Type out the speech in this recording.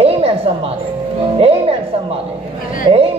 Amen, somebody. Amen, somebody. Amen.